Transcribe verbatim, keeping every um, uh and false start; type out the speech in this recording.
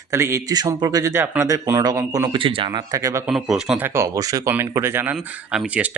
তাহলে এটি সম্পর্কে যদি আপনাদের কোনো রকম কোনো কিছু জানার থাকে বা কোনো প্রশ্ন থাকে, অবশ্যই কমেন্ট করে জানান, আমি চেষ্টা।